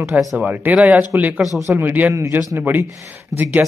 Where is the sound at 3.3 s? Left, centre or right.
Right.